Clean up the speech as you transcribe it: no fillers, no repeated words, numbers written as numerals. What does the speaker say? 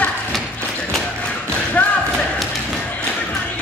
Charleston.